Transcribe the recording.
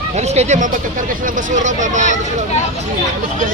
Alis kayo dyan, mapagkakarga sila ng basura, mama, ano sila. Alis dyan.